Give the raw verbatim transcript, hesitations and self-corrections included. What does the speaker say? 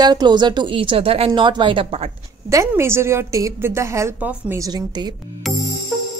They are closer to each other and not wide apart. Then measure your tape with the help of measuring tape.